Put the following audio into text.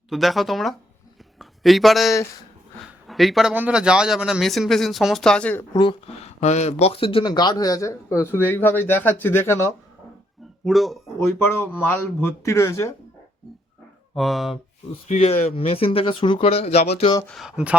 তো দেখো তোমরা, এই পারে বন্ধুরা যাওয়া যাবে না, মেশিন ফেশিন সমস্ত আছে, পুরো বক্সের জন্য গার্ড হয়ে আছে। তো শুধু এইভাবেই দেখাচ্ছি, দেখে নাও। পুরো ওই পারেও মাল ভর্তি রয়েছে, মেশিন থেকে শুরু করে যাবতীয়।